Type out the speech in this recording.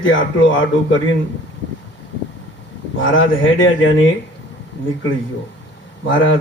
આટલું આડું કરીને મહારાજ હેડ્યા જ્યાંની નીકળી ગયો. મહારાજ.